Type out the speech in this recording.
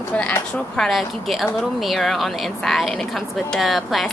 For the actual product, you get a little mirror on the inside, and it comes with the plastic.